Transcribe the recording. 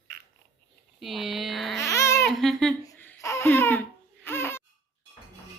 Yeah.